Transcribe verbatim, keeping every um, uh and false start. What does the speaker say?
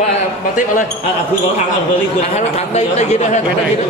มาเต็มเอาเลย อ่ะคุยกับรถถังก่อนเลยคุย ให้รถถังได้ได้ยินได้ได้ยิน.